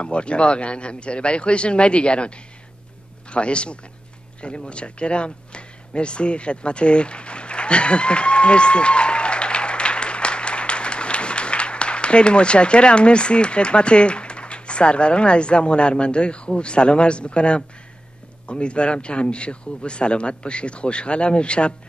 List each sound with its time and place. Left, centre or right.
0.0 s speech: left